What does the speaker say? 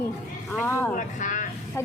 พยุงราคา